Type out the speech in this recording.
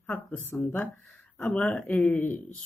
Haklısın da. Ama